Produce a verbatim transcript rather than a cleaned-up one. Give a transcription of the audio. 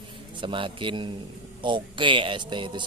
Semakin oke S T itu.